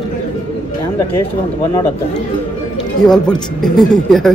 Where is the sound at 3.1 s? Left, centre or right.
Centre.